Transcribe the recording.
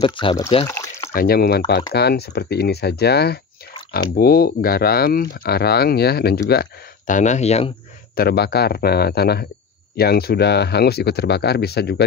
Sahabat ya, hanya memanfaatkan seperti ini saja, abu, garam, arang ya, dan juga tanah yang terbakar. Nah, tanah yang sudah hangus ikut terbakar bisa juga.